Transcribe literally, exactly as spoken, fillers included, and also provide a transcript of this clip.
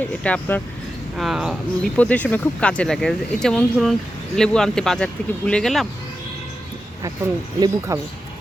এটা আপনার বিপদের সময় খুব কাজে লাগে। এই যেমন ধরুন লেবু আনতে বাজার থেকে ভুলে গেলাম, এখন লেবু খাবো।